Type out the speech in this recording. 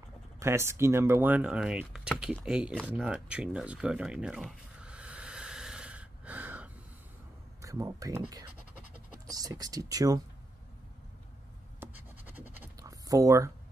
Pesky number 1. All right, ticket 8 is not treating us good right now. Come on, pink. 62. 4.